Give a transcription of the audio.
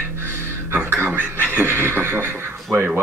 I'm coming. Wait, what?